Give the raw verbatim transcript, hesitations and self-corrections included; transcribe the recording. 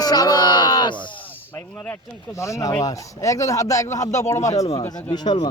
সাবাস। ভাই, ওনারা একজন কেউ ধরেন না ভাই। একজন হাত দাও, একজন হাত দাও, বড় মাছ। বিশাল মাছ, বিশাল মাছ।